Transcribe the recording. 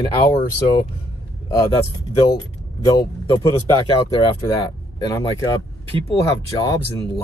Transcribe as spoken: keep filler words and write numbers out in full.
An hour or so, uh, that's they'll they'll they'll put us back out there after that. And I'm like, uh, people have jobs and